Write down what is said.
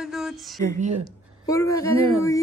بیا. برو بغل روحی.